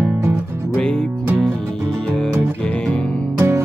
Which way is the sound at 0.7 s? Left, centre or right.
Centre.